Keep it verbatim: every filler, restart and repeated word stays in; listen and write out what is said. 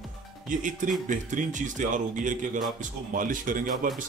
ये इतनी बेहतरीन चीज़ तैयार हो गई है कि अगर आप इसको मालिश करेंगे, अब आप।